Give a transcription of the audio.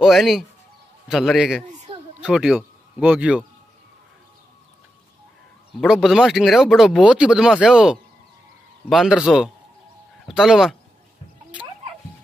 ओ है नहीं झल्लर एक छोटियो गोगियो बड़ो बदमाश डिंगर है वो, बड़ो बहुत ही बदमाश है वो बांदर सो। चलो वहाँ।